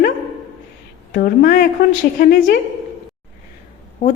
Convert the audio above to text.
তোর মা এখন সেখানে যে?